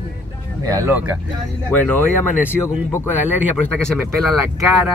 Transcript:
Mira, loca. Bueno, hoy he amanecido con un poco de alergia, pero está que se me pela la cara.